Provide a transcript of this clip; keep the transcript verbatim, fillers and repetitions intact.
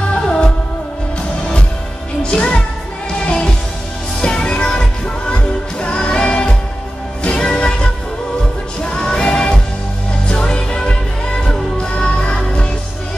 And you left me standing on the corner crying, feeling like a fool for trying. I don't even remember why I wasted.